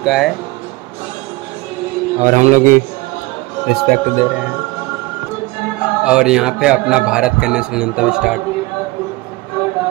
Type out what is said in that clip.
का है और हम लोग भी रिस्पेक्ट दे रहे हैं। और यहाँ पे अपना भारत का national anthem start.